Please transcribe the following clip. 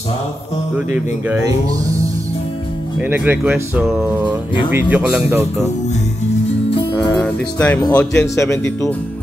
Good evening, guys. May nag-request, so i-video ko lang daw to. This time, Ogen 72.